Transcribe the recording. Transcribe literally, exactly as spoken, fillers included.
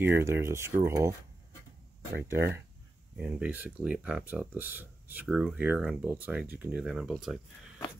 Here there's a screw hole right there, and basically it pops out this screw here on both sides. You can do that on both sides.